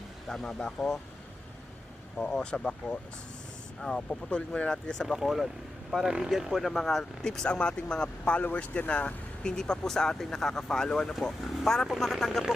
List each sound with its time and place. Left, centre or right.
0.3 s speech: centre
2.1 s speech: centre
4.1 s speech: left
5.0 s speech: centre
6.1 s speech: centre
7.3 s speech: centre